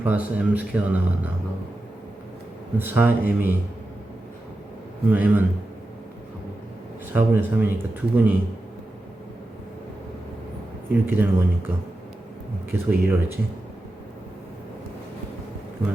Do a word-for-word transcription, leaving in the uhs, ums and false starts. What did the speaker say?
플러스 m square 나와 나와. 사엠이 그러면 m은 사분의 삼이니까 두 근이 이렇게 되는 거니까 계수가 이라 그랬지? 그러면.